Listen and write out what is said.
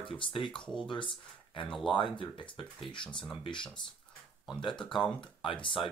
Of stakeholders and align their expectations and ambitions. On that account, I decided